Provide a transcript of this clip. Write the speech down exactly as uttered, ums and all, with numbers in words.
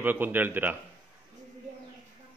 ಬೇಕು ಅಂತ ಹೇಳ್ತೀರಾ?